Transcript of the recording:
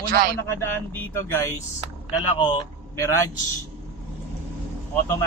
Una ko nakadaan dito guys, dala ko Mirage. Automatic.